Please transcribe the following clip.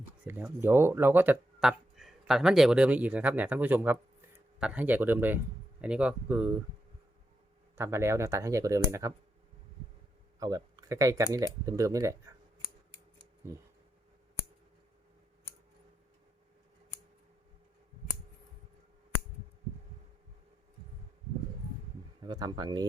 เสร็จแล้วเดี๋ยวเราก็จะตัดให้มันใหญ่กว่าเดิมอีกนะครับเนี่ยท่านผู้ชมครับ ตัดให้ใหญ่กว่าเดิมเลย อันนี้ก็คือ ทำไปแล้วเนี่ยตัดให้ใหญ่กว่าเดิมเลยนะครับ เอาแบบใกล้ๆกันนี่แหละเดิมๆนี่แหละ นี่ แล้วก็ทำฝั่งนี้